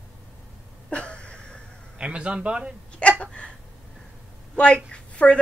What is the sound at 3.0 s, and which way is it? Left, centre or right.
Hiccup, left.